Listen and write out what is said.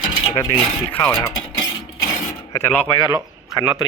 แล้วก็ดึงปิดเข้านะครับ ถ้าจะล็อกไว้ก็ล็อกขันน็อตตัว